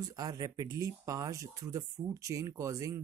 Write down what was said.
Are rapidly passed through the food chain, causing